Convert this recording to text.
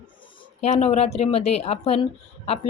या नवरात्रीमध्ये आपण आपल्या.